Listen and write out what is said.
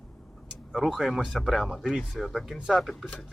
Рухаємося прямо. Дивіться його до кінця, підписуйтесь.